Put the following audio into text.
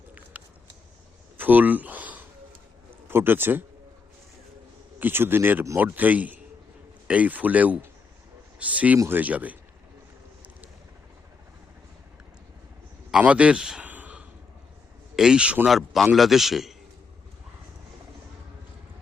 ফুল ফুটেছে, কিছুদিনের মধ্যেই এই ফুলেও সিম হয়ে যাবে। আমাদের এই সোনার বাংলাদেশে।